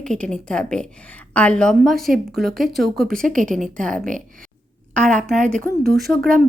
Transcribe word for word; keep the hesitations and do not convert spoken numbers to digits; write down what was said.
কেটে নিতে হবে, আর লম্বা শেপগুলোকে চৌকো পিসে কেটে নিতে হবে। আর আপনারা দেখুন দুশো গ্রাম।